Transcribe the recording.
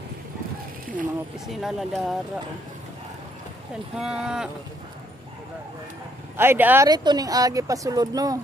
Yung mga opisina na dara oh. Yan ha. Ay, daari to ning agi pasulod no.